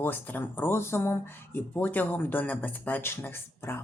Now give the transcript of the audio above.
Гострим розумом і потягом до небезпечних справ.